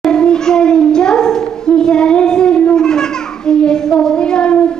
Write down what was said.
Credincios, îi se arese lume, îi copilul.